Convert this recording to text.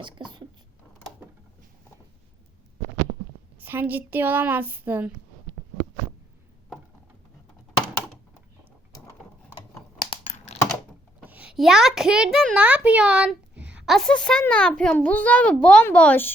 Başka süt. Sen ciddi olamazsın. Ya kırdın, ne yapıyorsun? Asıl sen ne yapıyorsun? Buzdolabı bomboş.